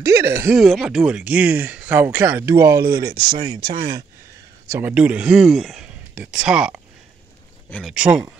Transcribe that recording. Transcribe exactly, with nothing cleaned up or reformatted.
I did that hood. I'm gonna do it again. I will kind of do all of it at the same time. So I'm gonna do the hood, the top, and the trunk.